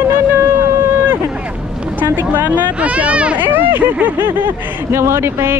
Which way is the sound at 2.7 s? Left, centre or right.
Right.